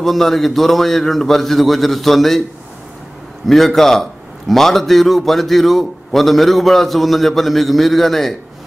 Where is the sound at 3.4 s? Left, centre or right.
Centre.